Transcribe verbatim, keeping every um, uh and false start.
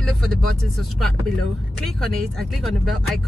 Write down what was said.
Look for the button subscribe below, click on it and click on the bell icon.